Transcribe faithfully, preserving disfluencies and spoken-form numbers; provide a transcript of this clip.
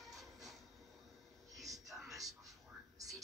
He's done this before.